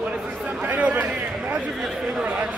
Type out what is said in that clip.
I know, but imagine if your finger would actually.